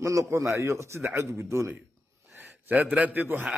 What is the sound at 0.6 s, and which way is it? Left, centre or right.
Speech, right.